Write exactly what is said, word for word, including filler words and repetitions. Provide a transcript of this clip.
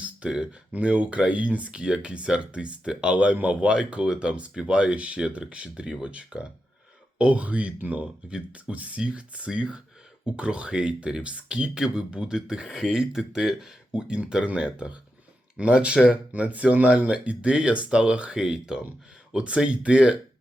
Не українські якісь артисти, а Лайма Вайкуле там співає "Щедрик, щедрівочка". Огидно від усіх цих укрохейтерів. Скільки ви будете хейтити у інтернетах? Наче національна ідея стала хейтом. Оце йде.